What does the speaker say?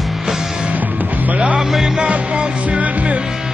But I may not want to admit it.